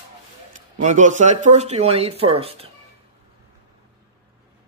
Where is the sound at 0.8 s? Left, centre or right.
Right.